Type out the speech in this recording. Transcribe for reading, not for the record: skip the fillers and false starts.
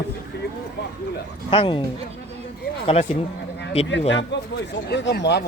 ทาง กาฬสินธุ์ปิดอยู่บ่ครับ ก็หมอ